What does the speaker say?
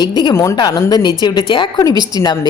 একদিকে মনটা আনন্দে নেচে উঠেছে, এখনই বৃষ্টি নামবে।